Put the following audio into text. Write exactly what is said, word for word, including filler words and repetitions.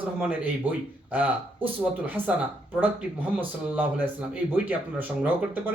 রহমানের এই বই উসওয়াতুল হাসানা প্রোডাক্টিভ মুহাম্মদ সাল্লাল্লাহু আলাইহি ওয়াসাল্লাম, এই বইটি আপনারা সংগ্রহ করতে পারেন।